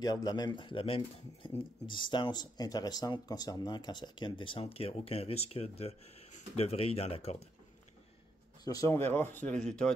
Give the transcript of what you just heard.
Garde la même distance intéressante concernant quand il y a une descente, qu'il n'y a aucun risque de vrille dans la corde. Sur ça, on verra si le résultat.